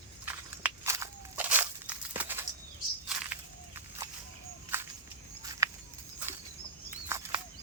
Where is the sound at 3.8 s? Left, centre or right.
Centre.